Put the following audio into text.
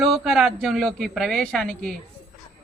పరలోక రాజ్యంలోకి ప్రవేశానికి.